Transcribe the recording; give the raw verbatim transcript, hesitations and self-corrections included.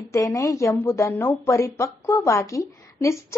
ಇದ್ದೇನೆ ಎಂಬುದನ್ನು ಪರಿಪಕ್ವವಾಗಿ ನಿಶ್ಚಯ.